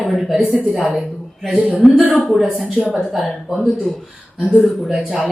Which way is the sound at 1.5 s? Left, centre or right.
Right.